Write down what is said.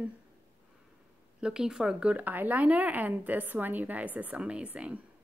Looking for a good eyeliner, and this one, you guys, is amazing.